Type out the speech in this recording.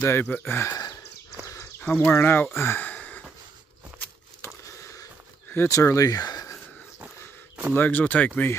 Day, but I'm wearing out. It's early. The legs will take me.